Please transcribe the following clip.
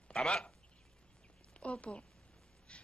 Tama? Opo.